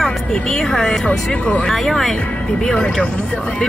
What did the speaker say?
BB 去圖書館啦，因為 BB 要去做功課。